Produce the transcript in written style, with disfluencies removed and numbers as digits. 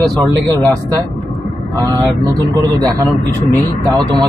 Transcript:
সল্টলেকের রাস্তায় আর নতুন করে তো দেখানোর কিছু নেই, তাও তোমাদের।